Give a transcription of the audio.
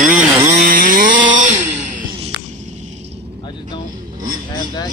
I just don't have that.